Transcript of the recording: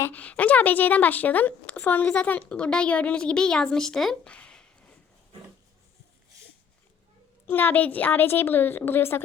Önce ABC'den başlayalım. Formülü zaten burada gördüğünüz gibi yazmıştım. Şimdi ABC'yi buluyorsak.